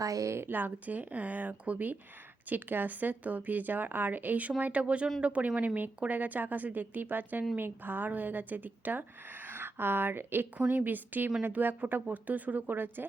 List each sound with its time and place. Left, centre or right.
0.0 s a woman's voice: right
0.3 s a woman's voice: right